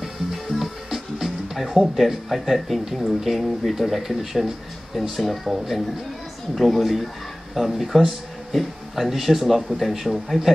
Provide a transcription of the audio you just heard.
I hope that iPad painting will gain greater recognition in Singapore and globally because it unleashes a lot of potential. iPad.